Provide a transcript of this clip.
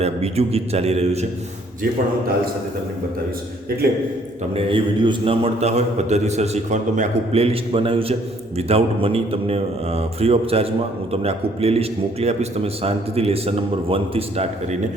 આ બીજું ગીત ચાલી રહ્યું છે, જે પણ હું તાલ સાથે તમને બતાવીશ. એટલે તમને એ વિડીયોઝ ન મળતા હોય પદ્ધતિસર શીખવાનું, તો મેં આખું પ્લેલિસ્ટ બનાવ્યું છે. વિધાઉટ મની તમને ફ્રી ઓફ ચાર્જમાં હું તમને આખું પ્લેલિસ્ટ મોકલી આપીશ. તમે શાંતિથી લેસન નંબર 1થી સ્ટાર્ટ કરીને.